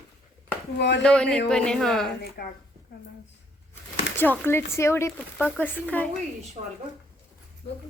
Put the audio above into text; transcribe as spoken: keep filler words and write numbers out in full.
दोन्ही पण आहे, हा. चॉकलेट्स एवढे पप्पा, कसं काय? शॉल बघ.